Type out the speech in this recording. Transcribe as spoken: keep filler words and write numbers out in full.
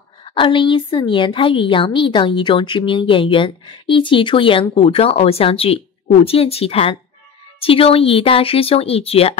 二零一四年，他与杨幂等一众知名演员一起出演古装偶像剧《古剑奇谭》，其中以大师兄一角。